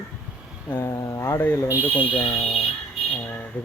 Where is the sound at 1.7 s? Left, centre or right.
Right.